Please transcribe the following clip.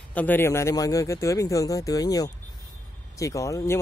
Tầm thời điểm này thì mọi người cứ tưới bình thường thôi, tưới nhiều. Chỉ có nhưng.